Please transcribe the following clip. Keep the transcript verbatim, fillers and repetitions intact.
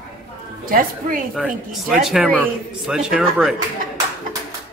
Just breathe, All right, Pinky. Sledgehammer, Just breathe. Sledgehammer break.